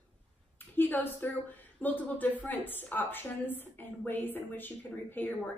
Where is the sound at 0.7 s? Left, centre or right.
Left.